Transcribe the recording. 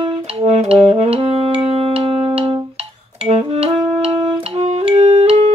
(no speech)